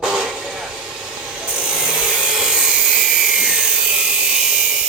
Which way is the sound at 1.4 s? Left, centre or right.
Centre.